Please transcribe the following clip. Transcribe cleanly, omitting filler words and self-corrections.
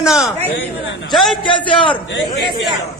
Jai KCR.